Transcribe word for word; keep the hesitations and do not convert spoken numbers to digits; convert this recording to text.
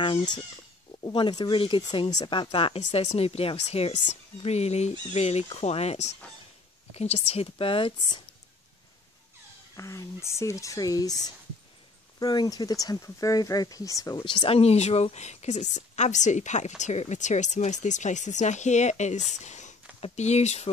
And one of the really good things about that is there's nobody else here. It's really, really quiet. You can just hear the birds and see the trees growing through the temple. Very, very peaceful, which is unusual because it's absolutely packed with, tour- with tourists in most of these places. Now here is a beautiful